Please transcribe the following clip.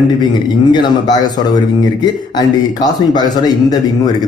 ரெண்டு விங், இங்கே நம்ம பேகஸோட ஒரு விங் இருக்குது அண்ட் காஸ்மிக் பேகஸோட இந்த விங்கும் இருக்குது.